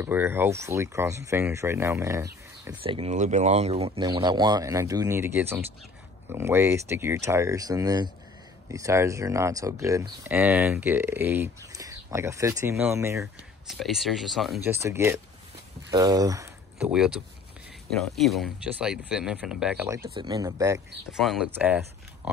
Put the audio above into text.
We're hopefully crossing fingers right now, man. It's taking a little bit longer than what I want, and I do need to get some way stickier tires than this. These tires are not so good. And get a 15 millimeter spacers or something just to get the wheel to, you know, even, just like the fitment from the back. I like the fitment in the back. The front looks ass.